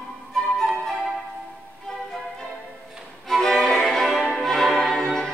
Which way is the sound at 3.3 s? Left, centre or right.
Centre.